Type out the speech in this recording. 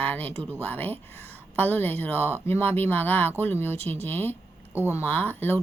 နဲ့အတူတူပါပဲ။ဘာလို့လဲဆိုတော့မြန်မာပြည်မှာကကိုယ့်လူမျိုးချင်းချင်းဥပမာအလုပ်